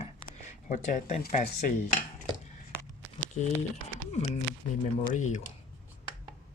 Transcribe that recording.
หัวใจเต้น 84 เมื่อกี้มันมี memory อยู่